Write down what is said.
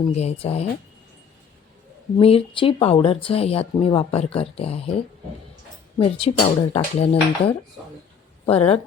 घ्यायचं आहे. मिरची पावडरचा यात मी वापर करते आहे. मिरची पावडर टाकल्यानंतर परत.